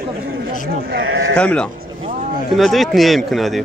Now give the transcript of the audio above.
كاملة. كنا هذه اثنين يمكن هذه.